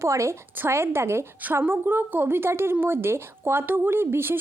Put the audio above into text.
পরে ছয়ের দাগে সমগ্র কবিতাটির মধ্যে কতগুলি বিশেষ।